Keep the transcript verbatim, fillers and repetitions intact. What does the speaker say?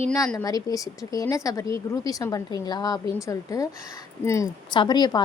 என்ன அந்த மாதிரி பேசிகிட்டு இருக்க, என்ன சபரி குரூப்பிசம் பண்ணுறீங்களா அப்படின்னு சொல்லிட்டு சபரியை பா.